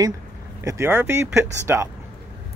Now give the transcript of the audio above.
At the RV pit stop.